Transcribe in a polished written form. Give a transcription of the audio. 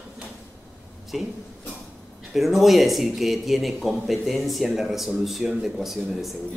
¿Sí? Pero no voy a decir que tiene competencia en la resolución de ecuaciones de segundo.